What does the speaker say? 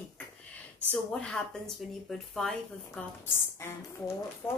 So what happens when you put 5 of Cups and four